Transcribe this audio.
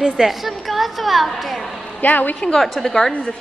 Is it? Some guys are out there. Yeah, we can go out to the gardens if